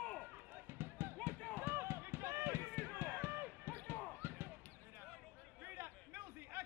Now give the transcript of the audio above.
Millsy.